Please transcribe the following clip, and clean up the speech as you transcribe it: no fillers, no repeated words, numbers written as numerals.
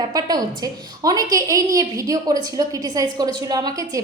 ব্যাপারটা হচ্ছে, অনেকে এই নিয়ে ভিডিও করেছিল, ক্রিটিসাইজ করেছিল আমাকে যে।